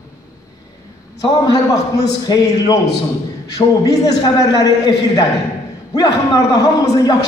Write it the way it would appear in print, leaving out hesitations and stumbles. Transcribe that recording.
Salam, hər vaxtınız xeyirli olsun. Show biznes xəbərləri efirdədir. Bu yaxınlarda hamımızın yaxşı